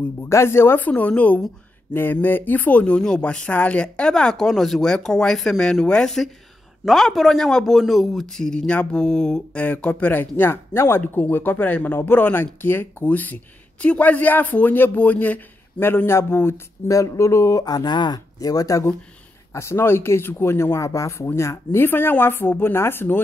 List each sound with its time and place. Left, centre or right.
0.2 s a man's voice: left
16.9 s speech: left
19.5 s speech: left
21.7 s speech: left